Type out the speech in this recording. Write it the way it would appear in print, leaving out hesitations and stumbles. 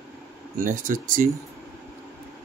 Next వచ్చి.